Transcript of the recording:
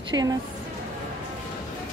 Cortinas.